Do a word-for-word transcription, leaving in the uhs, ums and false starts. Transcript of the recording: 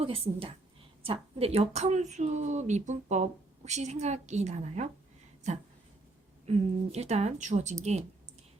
보겠습니다. 자, 근데 역함수 미분법 혹시 생각이 나나요? 자, 음, 일단 주어진 게